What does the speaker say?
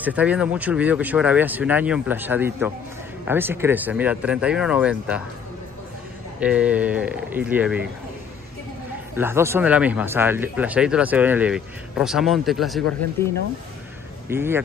Se está viendo mucho el video que yo grabé hace un año en Playadito. A veces crecen, mira, 31.90. Y Liebig. Las dos son de la misma, o sea, Playadito la cebolla Liebig. Rosamonte, clásico argentino. Y acá.